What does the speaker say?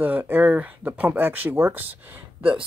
The pump actually works.